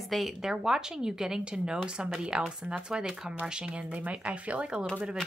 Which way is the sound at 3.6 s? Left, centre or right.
Right.